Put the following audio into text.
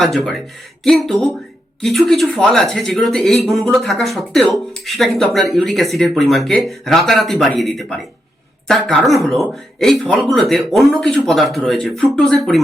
সাহায্য করে। কিন্তু কিছু কিছু ফল আছে যেগুলোতে এই গুণগুলো থাকা সত্ত্বেও সেটা কিন্তু আপনার ইউরিক অ্যাসিডের পরিমাণকে রাতারাতি বাড়িয়ে দিতে পারে। তার কারণ হলো এই ফলগুলোতে অন্য কিছু পদার্থ রয়েছে, ফ্রুক্টোজের পরিমাণ।